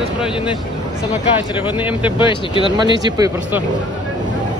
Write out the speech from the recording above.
Насправді не самокатери, вони МТБшники, нормальні типи, просто.